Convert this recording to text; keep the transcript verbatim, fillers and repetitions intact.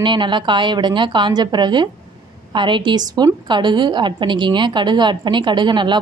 எண்ணெயை நல்லா காய விடுங்க. காஞ்ச பிறகு அரை டீஸ்பூன் கடுகு ஆட் பண்ணிக்கிங்க. கடுகு ஆட் பண்ணி கடுகு நல்லா